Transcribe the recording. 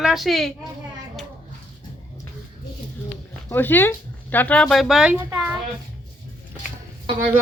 আসি। Oishi, tata, bye bye.